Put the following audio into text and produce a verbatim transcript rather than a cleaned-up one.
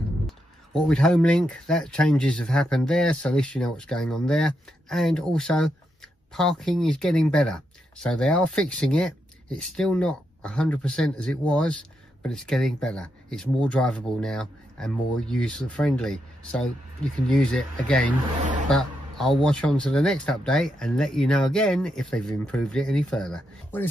What with HomeLink, that changes have happened there, so at least you know what's going on there. And also, parking is getting better. So they are fixing it. It's still not a hundred percent as it was, but it's getting better. It's more drivable now and more user friendly. So you can use it again, but I'll watch on to the next update and let you know again if they've improved it any further. Well,